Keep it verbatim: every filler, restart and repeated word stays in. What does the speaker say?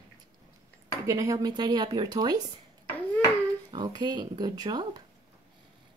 You're gonna help me tidy up your toys? Mm-hmm. Okay, good job.